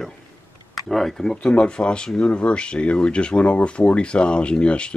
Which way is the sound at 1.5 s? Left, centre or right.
Left.